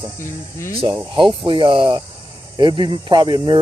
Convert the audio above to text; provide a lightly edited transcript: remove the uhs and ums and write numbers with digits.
So hopefully, it'll be probably a miracle.